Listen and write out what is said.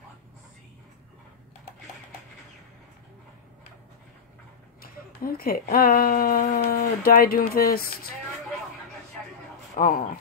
Okay, die Doomfist. Oh.